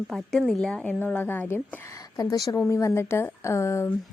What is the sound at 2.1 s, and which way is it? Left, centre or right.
Speech, left.